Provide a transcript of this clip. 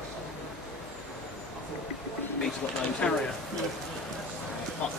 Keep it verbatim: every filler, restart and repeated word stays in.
He's got no carrier.